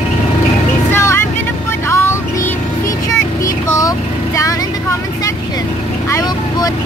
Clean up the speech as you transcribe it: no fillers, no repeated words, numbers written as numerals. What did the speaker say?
So I'm gonna put all the featured people down in the comment section. I will put